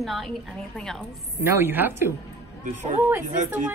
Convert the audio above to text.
Not eat anything else. No, you have to. Oh, is this the one?